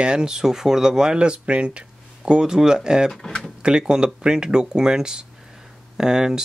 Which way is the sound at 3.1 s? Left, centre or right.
Centre.